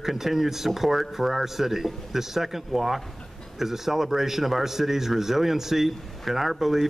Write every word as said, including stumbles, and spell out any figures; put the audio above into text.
Continued support for our city. The second walk is a celebration of our city's resiliency and our belief.